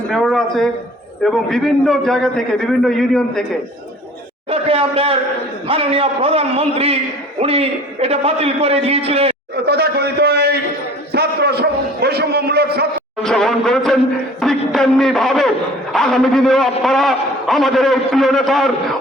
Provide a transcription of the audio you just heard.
Mayor আছে এবং বিভিন্ন জায়গা থেকে, বিভিন্ন ইউনিয়ন থেকে। এটাকে আপনার মাননীয় প্রধানমন্ত্রী উনি এটা বাতিল করে দিয়েছিলেন। তথাকথিত এই ছাত্র বৈষম্যমূলক ছাত্র অংশগ্রহণ করেছেন, ঠিক তেমনি ভাবে আগামী দিনেও আপনারা আমাদের এই প্রিয় নেতার।